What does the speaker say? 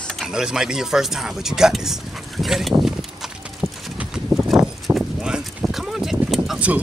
I know this might be your first time, but you got this. Ready? 1. Come on, 2.